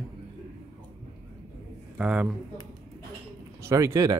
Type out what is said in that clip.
It's very good.